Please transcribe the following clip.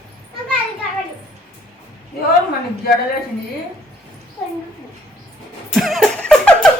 నాకు అది కావాలి. ఎవరు మనకి జడలేసింది?